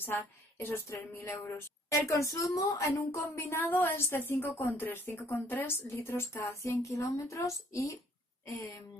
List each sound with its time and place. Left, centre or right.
0.0 s a woman's voice: left